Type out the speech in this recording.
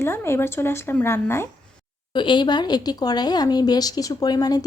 এবার চলে আসলাম রান্নায়। তো এইবার একটি কড়াইয়ে আমি বেশ কিছু পরিমাণে